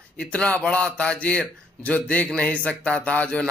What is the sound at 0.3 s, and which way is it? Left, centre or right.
A man's voice, left.